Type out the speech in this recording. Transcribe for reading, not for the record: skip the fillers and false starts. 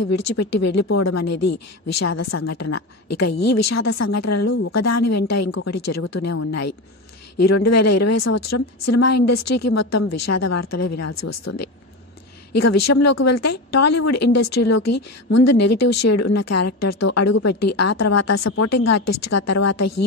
విడిచిపెట్టి వెళ్ళిపోవడం అనేది విషాద సంఘటన. ఇక ఈ విషాద సంఘటనలు ఒకదాని వెంట ఇంకొకటి జరుగుతూనే ఉన్నాయి. ఈ 2020 సంవత్సరం సినిమా ఇండస్ట్రీకి మొత్తం విషాద వార్తలే వినాల్సి వస్తుంది. ఇక విషయంలోకి వెళ్తే టాలీవుడ్ ఇండస్ట్రీలోకి ముందు నెగిటివ్ షేడ్ ఉన్న క్యారెక్టర్తో అడుగుపెట్టి ఆ తర్వాత సపోర్టింగ్ ఆర్టిస్ట్గా, తర్వాత